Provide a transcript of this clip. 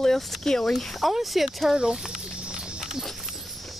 A little scary. I want to see a turtle.